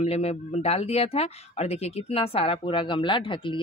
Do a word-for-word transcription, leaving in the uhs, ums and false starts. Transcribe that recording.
गमले में डाल दिया था और देखिए कितना सारा पूरा गमला ढक लिया।